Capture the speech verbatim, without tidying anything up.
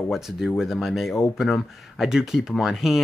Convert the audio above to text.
What to do with them. I may open them. I do keep them on hand.